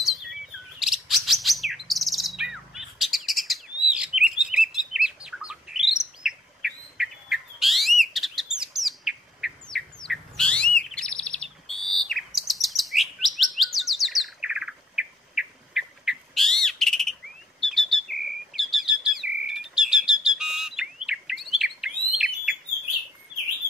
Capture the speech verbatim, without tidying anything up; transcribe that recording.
(no speech)